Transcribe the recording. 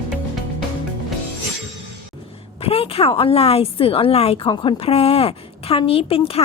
แพร่ข่าวออนไลน์สื่อออนไลน์ของคนแพร่ข่าวนี้เป็นข่าว